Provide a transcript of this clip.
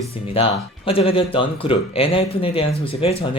있습니다. 화제가 되었던 그룹 엔하이픈에 대한 소식을 전해.